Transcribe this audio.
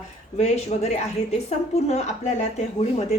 वेश वगैरे आहे ते संपूर्ण आपल्याला त्या होळीमध्ये.